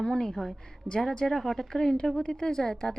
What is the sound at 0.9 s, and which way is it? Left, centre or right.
A woman's voice, centre.